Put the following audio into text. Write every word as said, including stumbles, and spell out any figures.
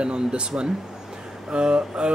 On this one. Uh, uh,